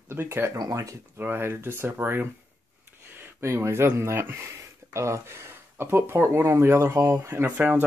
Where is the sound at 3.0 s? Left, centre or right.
Right.